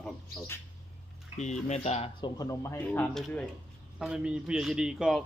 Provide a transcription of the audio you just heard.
ครับ ที่เมตตาส่งขนมมาให้ทานเรื่อยๆ ถ้าไม่มีผู้ใหญ่ใจดีก็